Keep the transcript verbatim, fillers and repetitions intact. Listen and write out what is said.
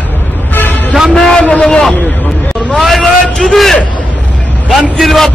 সামনে বলবো। যদি।